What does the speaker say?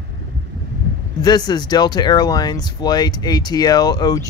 This is Delta Airlines flight ATL OGH.